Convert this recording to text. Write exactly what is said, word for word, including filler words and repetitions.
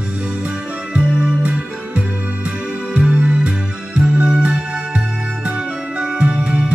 (no speech)